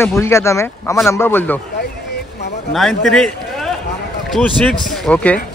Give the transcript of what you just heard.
भूल गया था मैं। मामा, नंबर बोल दो। 9326। ओके।